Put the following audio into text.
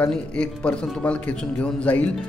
आणि एक पर्सन तुम्हाला खेचून घेऊन जाईल.